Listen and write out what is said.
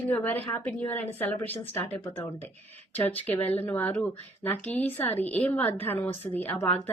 Very happy new year అనే celebration start అయిపోతూ ఉంటాయి. చర్చ్కి వెళ్ళని వారు నాకు ఈసారి ఏం వాగ్దానం వస్తుంది, ఆ వాగ్దానం.